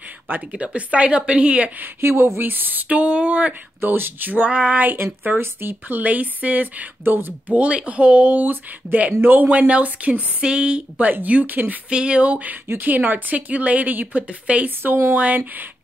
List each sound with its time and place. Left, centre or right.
0.6 s speech: right
2.0 s a woman's voice: right
3.8 s speech: right
4.3 s speech: right
4.9 s a woman's voice: right
9.5 s speech: right
10.4 s speech: centre
11.0 s a woman's voice: right
11.9 s a woman's voice: right
14.8 s speech: right
15.1 s a woman's voice: right